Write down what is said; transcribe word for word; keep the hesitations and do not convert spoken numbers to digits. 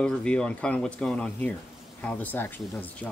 Overview on kind of what's going on here, how this actually does the job.